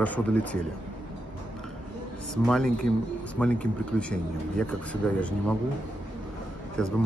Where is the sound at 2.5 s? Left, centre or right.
Centre.